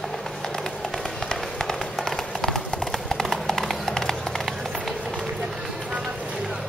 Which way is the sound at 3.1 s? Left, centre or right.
Centre.